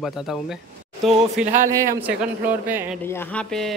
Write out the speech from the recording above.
बताता हूँ मैं। तो फिलहाल है हम सेकंड फ्लोर पे एंड यहाँ पे।